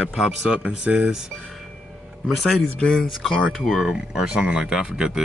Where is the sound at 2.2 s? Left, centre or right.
Centre.